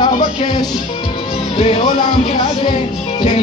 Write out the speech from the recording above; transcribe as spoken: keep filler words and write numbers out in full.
אבקש בעולם כזה. תן.